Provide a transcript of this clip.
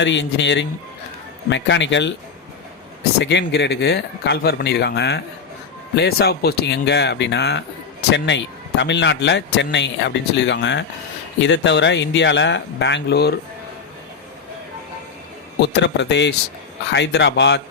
Engineering mechanical second கிரேடுக்கு call for பண்ணியிருக்காங்க. Place of posting எங்கே அப்படின்னா சென்னை, தமிழ்நாட்டில் சென்னை அப்படின்னு சொல்லியிருக்காங்க. இதை தவிர இந்தியாவில் பெங்களூர், உத்தரப்பிரதேஷ், ஹைதராபாத்.